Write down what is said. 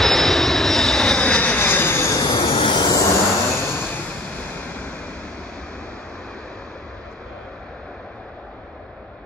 (no speech)